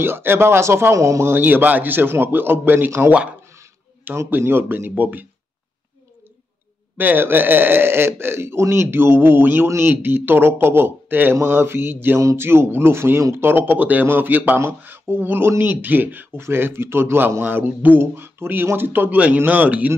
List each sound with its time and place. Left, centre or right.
0.0 s speech: right
1.3 s speech: right
4.3 s speech: right
7.0 s speech: right